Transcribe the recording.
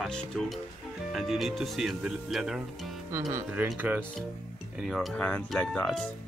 Touch too, and you need to see in the leather, the wrinkles in your hand like that.